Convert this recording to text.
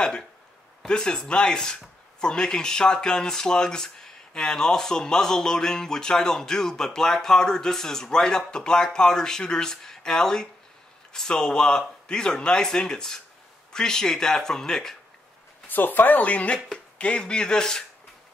This is nice for making shotgun slugs and also muzzle loading, which I don't do, but black powder, this is right up the black powder shooter's alley. So these are nice ingots. Appreciate that from Nick. So finally, Nick gave me this.